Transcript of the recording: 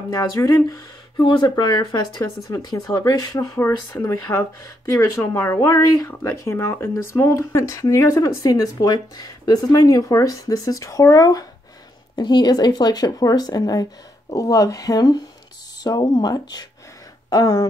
Nasrudin, who was a Breyerfest 2017 celebration horse. And then we have the original Marwari that came out in this mold. And you guys haven't seen this boy, but this is my new horse. This is Toro, and he is a flagship horse, and I love him so much.